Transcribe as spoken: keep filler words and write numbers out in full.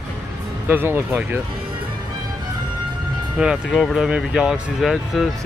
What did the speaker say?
Doesn't look like it. I'm gonna have to go over to maybe Galaxy's Edge to